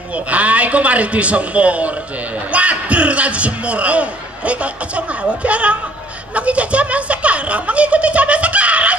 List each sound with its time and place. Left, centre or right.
0.1 s speech: right